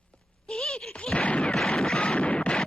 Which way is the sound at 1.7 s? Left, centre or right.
Centre.